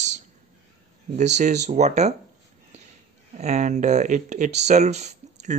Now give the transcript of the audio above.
This is water, and it itself